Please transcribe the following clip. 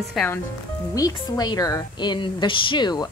Found weeks later in the shoe.